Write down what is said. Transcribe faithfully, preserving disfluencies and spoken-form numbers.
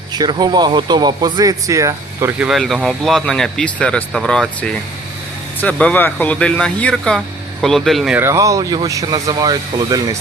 Чергова готова позиція торгівельного обладнання після реставрації. Це Б В холодильна гірка, холодильний регал його ще називають, холодильний.